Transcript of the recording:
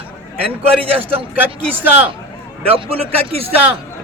Enquiry చేస్తాం, కక్కిస్తాం, డబ్బులు కక్కిస్తాం.